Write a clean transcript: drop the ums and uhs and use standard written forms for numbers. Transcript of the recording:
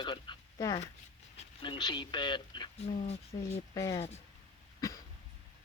ก่อน จ้ะ 148 148